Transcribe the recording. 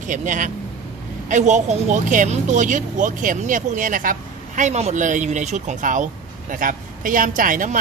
เข็มเนี่ยฮะ ไอหัวเข็มตัวยึดหัวเข็มเนี่ยพวกนี้นะครับให้มาหมดเลยอยู่ในชุดของเขานะครับพยายามจ่ายน้ำมัน